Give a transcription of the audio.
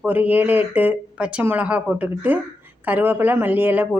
ஒரு 7-8 பச்சை மிளகா போட்டுக்கிட்டு கருவேப்பிலை மல்லி இலை.